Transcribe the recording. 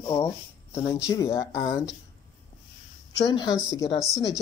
Or the Nigeria and join hands together, synergize.